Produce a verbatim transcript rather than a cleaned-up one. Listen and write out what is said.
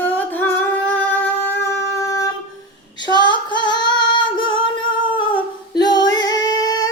ধাম সখাগণ লয়ে।